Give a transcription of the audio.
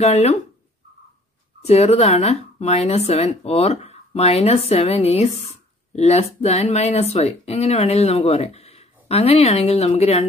ചെറുതാണ് -7 or -7 is less than -5. എങ്ങനെ വേണമെങ്കിലും നമുക്ക് പറയാം. അങ്ങനെയാണെങ്കിൽ നമുക്ക് രണ്ട്